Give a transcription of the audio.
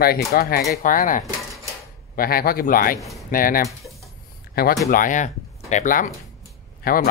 Đây thì có hai cái khóa nè và hai khóa kim loại nè anh em, hai khóa kim loại ha, đẹp lắm. Hai khóa kim loại.